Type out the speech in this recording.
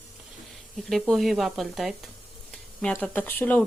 इकडे पोहे वापरतायत. मी आता तक्षुला.